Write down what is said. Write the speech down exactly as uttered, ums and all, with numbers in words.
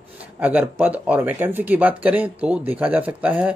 अगर पद और वैकेंसी की बात करें तो देखा जा सकता है।